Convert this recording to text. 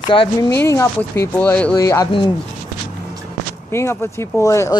So I've been meeting up with people lately. I've been meeting up with people lately.